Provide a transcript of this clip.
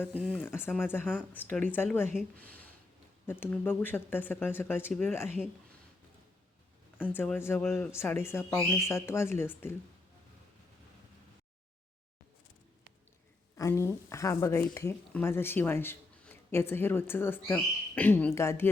असा माझा हा स्टडी चालू आहे. तर तुम्ही बघू शकता, सकाळ सकाळची वेळ आहे, जवळजवळ 6:30 6:45 वाजले असतील. आणि हा बघा इथे माझा शिवांश, याचं हे रोजचंच असतं. गादी.